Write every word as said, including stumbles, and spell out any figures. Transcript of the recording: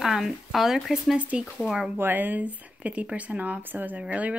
Um, all their Christmas decor was fifty percent off, so it was a really, really